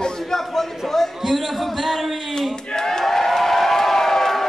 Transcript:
You got plenty to play. Give it up for Battery.